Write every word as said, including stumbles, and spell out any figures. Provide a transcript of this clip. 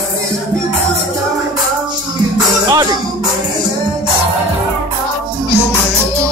Audrey.